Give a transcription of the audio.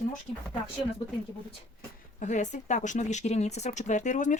Ножки. Так, ще у нас ботинки будуть. Геси, також нові шкіряні, це 44 розмір.